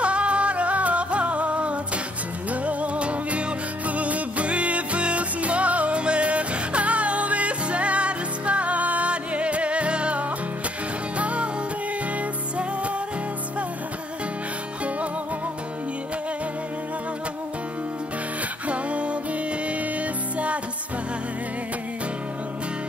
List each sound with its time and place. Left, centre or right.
0.0 s music: right
18.7 s music: right